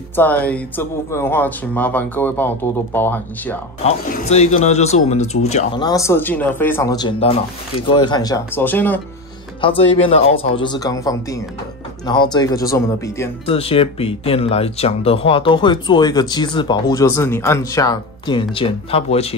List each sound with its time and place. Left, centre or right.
0.1 s speech: centre
3.8 s speech: left